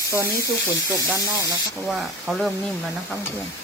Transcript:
ตอนนี้คือฝนตกด้านนอกนะคะเพราะว่าเขาเริ่มนิ่มแล้วนะคะเพื่อน